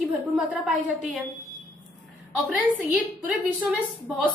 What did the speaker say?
भरपूर मात्रा पाई जाती है। और फ्रेंड्स ये पूरे विश्व में बहुत।